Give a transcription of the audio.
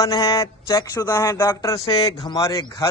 हैं, चेक शुदा हैं डॉक्टर से, हमारे घर।